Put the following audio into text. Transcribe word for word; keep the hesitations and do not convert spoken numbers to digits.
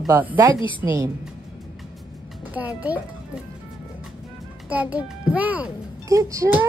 About Daddy's name? Daddy. Daddy Glenn. Good job.